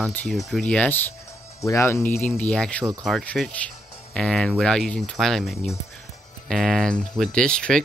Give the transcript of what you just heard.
Onto your 3DS without needing the actual cartridge and without using TWiLightMenu. And with this trick,